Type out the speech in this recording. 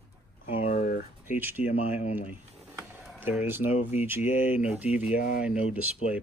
are HDMI only. There is no VGA, no DVI, no display.